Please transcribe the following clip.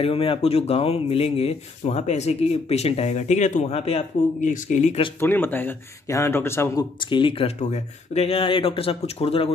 में आपको जो गांव मिलेंगे तो वहाँ पे ऐसे कि पेशेंट आएगा, ठीक है। तो वहाँ पे आपको ये स्केली क्रस्ट थोड़ी ना बताएगा कि हाँ डॉक्टर साहब हमको स्केली क्रस्ट हो गया, तो कहेगा अरे डॉक्टर साहब कुछ खुरदुरा।